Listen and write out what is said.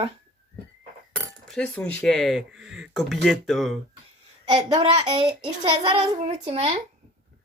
Przesuń się, kobieto. Dobra, jeszcze zaraz wrócimy.